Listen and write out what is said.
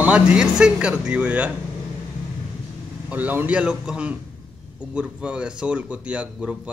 मामा धीर सिंह कर दियो यार। और लौंडिया लोग को हम ग्रुप सोल कोतिया ग्रुप।